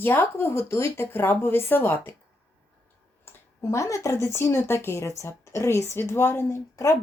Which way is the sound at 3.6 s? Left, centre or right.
Left.